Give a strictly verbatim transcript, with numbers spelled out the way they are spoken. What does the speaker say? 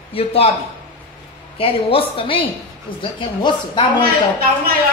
E o Toby? Querem um osso também? Os dois querem um osso? Dá a mão então. Dá o maior.